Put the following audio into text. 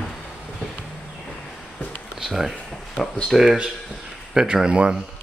So up the stairs, bedroom one.